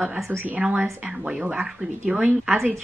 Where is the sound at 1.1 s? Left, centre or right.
Centre.